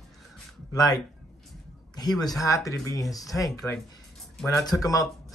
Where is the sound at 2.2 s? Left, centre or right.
Centre.